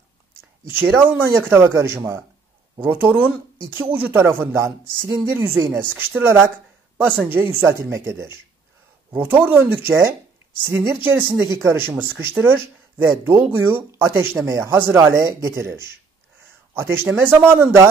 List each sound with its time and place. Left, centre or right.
0.7 s speech: right
9.1 s speech: right
11.4 s speech: right